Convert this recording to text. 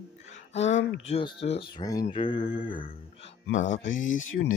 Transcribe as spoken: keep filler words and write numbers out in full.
I'm just a stranger, my face you